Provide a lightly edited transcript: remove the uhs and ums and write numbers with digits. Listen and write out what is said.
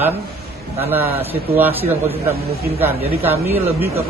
Karena situasi dan kondisi tidak memungkinkan. Jadi kami lebih kepada